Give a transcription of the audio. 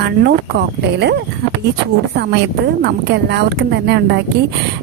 Kannur cocktail. അപ്പോൾ ഈ ചൂട് സമയത്ത് നമുക്ക് എല്ലാവർക്കും തന്നെ ഉണ്ടാക്കി.